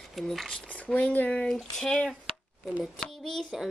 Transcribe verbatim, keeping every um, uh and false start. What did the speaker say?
and the swinger chair and the T Vs and.